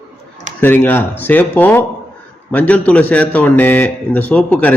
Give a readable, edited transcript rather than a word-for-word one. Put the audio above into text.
சரிங்களா? சேர்ப்போம். மஞ்சள் தூளை சேர்த்த உடனே இந்த சோப்பு கரை.